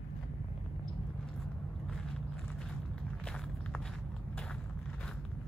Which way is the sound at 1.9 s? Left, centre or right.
Centre.